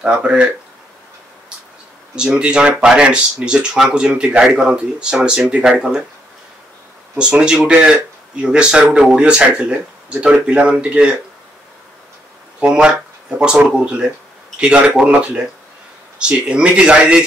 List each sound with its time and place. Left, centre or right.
0.0 s speech: centre
2.1 s speech: centre
7.2 s speech: centre
12.5 s speech: centre